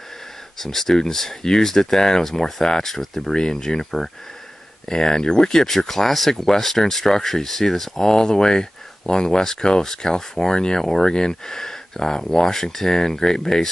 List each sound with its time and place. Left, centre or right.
0.6 s speech: centre
3.3 s speech: left; by 8.1 s centre
8.1 s speech: left